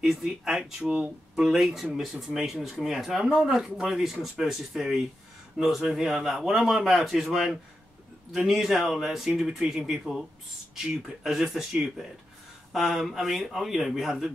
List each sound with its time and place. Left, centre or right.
0.0 s speech: centre
0.8 s speech: right
1.3 s a man's voice: centre